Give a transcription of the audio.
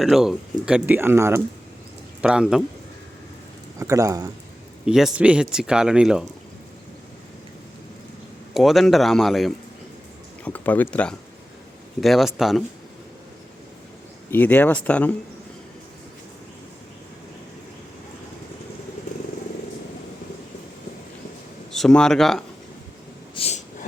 లో గడ్డి అన్నారం ప్రాంతం. అక్కడ ఎస్విహెచ్ కాలనీలో కోదండ రామాలయం ఒక పవిత్ర దేవస్థానం. ఈ దేవస్థానం సుమారుగా.